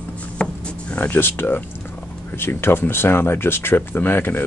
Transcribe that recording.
I just, as you can tell from the sound, I just tripped the mechanism.